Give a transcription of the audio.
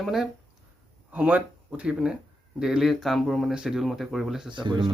মানে সময়ত উঠি পিনে ডেইলি কামবোৰ মানে শ্বেডিউল মতে কৰিবলৈ চেষ্টা কৰিছোঁ।